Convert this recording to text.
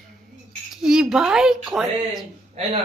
কি ভাই? এই।